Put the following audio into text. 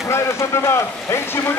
Rijders op de baan. Eentje moet.